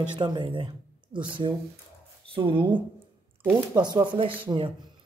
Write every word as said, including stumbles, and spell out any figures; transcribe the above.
Também, né? Do seu suru ou da sua flechinha.